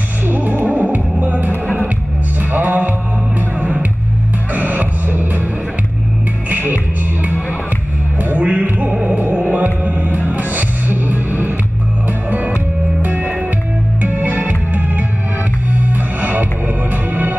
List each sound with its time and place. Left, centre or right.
0.3 s music: right
2.5 s music: right
8.2 s music: right